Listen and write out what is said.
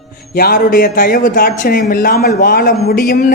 யாருடைய தயவு தாட்சணியம் இல்லாமல் வாழ முடியும்னு.